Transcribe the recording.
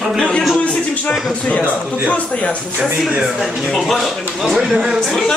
Ну, я думаю, с этим человеком все ясно. Ну да, тут ясно. Тут просто ясно. Спасибо, до свидания. Побачення, будь ласка.